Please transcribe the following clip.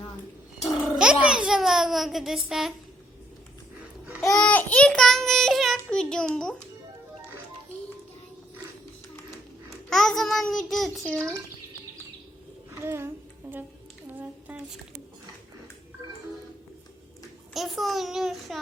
Hepinize merhaba arkadaşlar. İlk Hungry Shark videom bu. Her zaman video atıyorum. Durun. Uzaktan çıkayım. Efe oynuyor şu an.